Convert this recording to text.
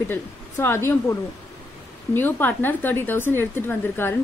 So அதையும் போடுவோம். New partner 30,000 எடுத்துட்டு வந்திருக்காருன்னு.